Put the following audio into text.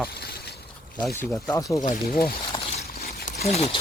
날씨가 따서 가지고 현재.